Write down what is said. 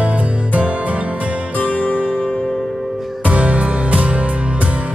(no speech)